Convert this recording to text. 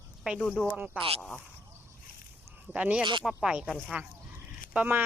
ไปดูดวงต่อ ตอนนี้เอานกมาปล่อยก่อนค่ะ ประมาณ